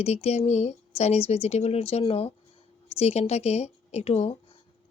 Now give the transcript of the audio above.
এদিক দিয়ে আমি চাইনিজ ভেজিটেবলের জন্য চিকেনটাকে একটু।